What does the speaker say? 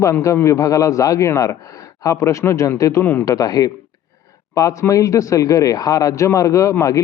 बांधकाम विभागाला जाग येणार हा प्रश्न जनतेतून उमटत आहे. 5 मैल ते सलगरे हा राज्यमार्ग मागील.